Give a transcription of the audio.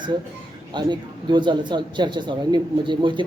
असं अनेक दिवस झालं चर्चा चालू आहे. आणि म्हणजे मोहिते.